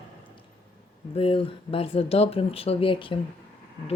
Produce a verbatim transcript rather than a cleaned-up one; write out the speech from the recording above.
Był bardzo dobrym człowiekiem.